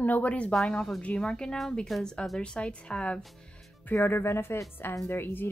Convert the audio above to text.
Nobody's buying off of Gmarket now because other sites have pre-order benefits and they're easy